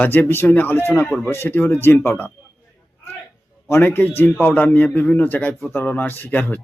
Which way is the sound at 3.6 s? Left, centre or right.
Left.